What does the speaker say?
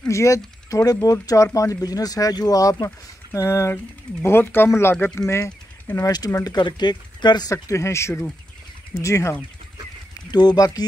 ये थोड़े बहुत 4-5 बिजनेस है जो आप बहुत कम लागत में इन्वेस्टमेंट करके कर सकते हैं शुरू। जी हाँ, तो बाकी।